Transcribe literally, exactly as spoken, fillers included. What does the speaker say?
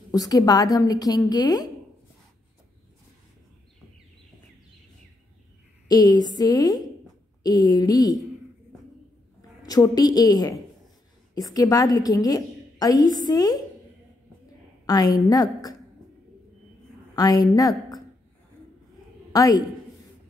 उसके बाद हम लिखेंगे ए से एड़ी, छोटी ए है। इसके बाद लिखेंगे ऐ से ऐनक, ऐनक, ऐ।